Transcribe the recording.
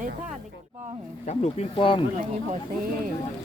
จับลูกปิงปอง ในอีโพซี